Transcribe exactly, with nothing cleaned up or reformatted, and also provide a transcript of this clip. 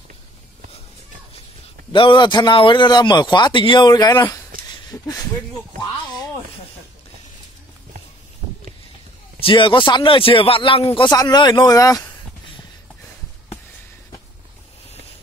Đâu ra thằng nào ấy ra mở khóa tình yêu cái nào. Quên mua khóa rồi. Chìa có sẵn đây, chìa vạn lăng có sẵn đây, nôi ra.